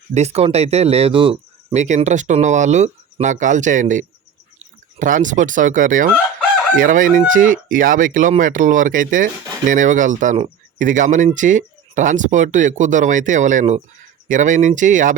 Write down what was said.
Discount అయితే లేదు. మీకు ఇంట్రెస్ట్ ఉన్న వాళ్ళు నాకు కాల్ చేయండి. ట్రాన్స్పోర్ట్ సౌకర్యం 20 నుంచి 50 కిలోమీటర్ల వరకు అయితే నేను ఇవ్వగలుగుతాను. ఇది గమనించి ట్రాన్స్పోర్ట్ ఎక్కువ దూరం అయితే ఇవ్వలేను. 20 నుంచి 50.